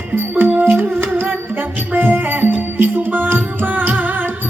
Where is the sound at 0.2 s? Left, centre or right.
Right.